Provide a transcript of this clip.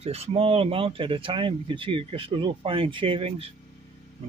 A small amount at a time. You can see just little fine shavings. And